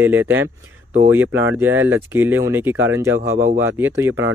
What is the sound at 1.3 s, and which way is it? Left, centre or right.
Speech, right.